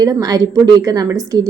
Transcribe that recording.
അരിപ്പൊടിയൊക്കെ നമ്മുടെ സ്കിന്നിൽ.